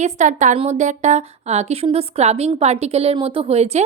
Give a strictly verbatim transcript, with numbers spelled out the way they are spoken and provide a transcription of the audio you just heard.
আর তার মধ্যে একটা কি সুন্দর স্ক্রাবিং পার্টিকেলের মতো হয়েছে।